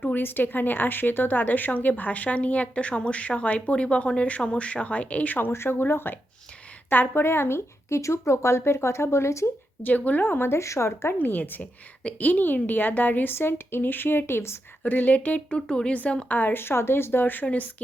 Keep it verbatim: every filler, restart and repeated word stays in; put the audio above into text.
Tourist এখানে আসে, তো তাদের সঙ্গে ভাষা নিয়ে একটা সমস্যা হয়, পরিবহনের সমস্যা হয়, এই সমস্যাগুলো হয়। তারপরে আমি কিছু প্রকল্পের কথা বলেছি যেগুলো আমাদের সরকার নিয়েছে। In India, the recent initiatives related to tourism are Swadesh Darshan scheme.